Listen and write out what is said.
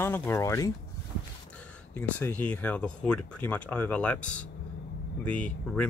Narnack variety, you can see here how the hood pretty much overlaps the rim